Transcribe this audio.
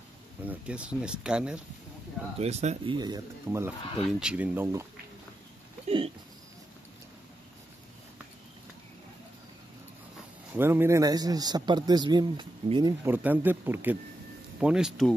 Bueno, aquí es un escáner con toda esta y allá te toma la foto bien chirindongo. Bueno, miren, esa parte es bien, bien importante porque pones tu